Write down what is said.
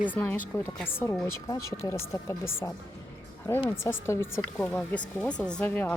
Зі знижкою така сорочка 450 гривень. Це 100% віскоза з зав'язкою.